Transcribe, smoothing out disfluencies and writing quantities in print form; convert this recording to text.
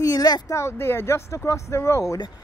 He left out there just to cross the road.